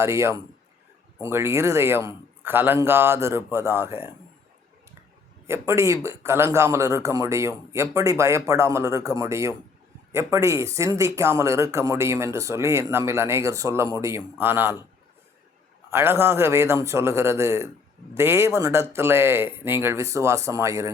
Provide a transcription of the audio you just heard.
காரியம், உங்கள் இருதயம் கலங்காதிருப்பதாக. எப்படி கலங்காமல் இருக்க முடியும்? எப்படி பயப்படாமல் இருக்க முடியும்? எப்படி சிந்திக்காமல் இருக்க முடியும் என்று சொல்லி நம்மில் அநேகர் சொல்ல முடியும். ஆனால் அழகாக வேதம் சொல்லுகிறது, தேவனிடத்தில் நீங்கள் விசுவாசமாயிருங்கள்.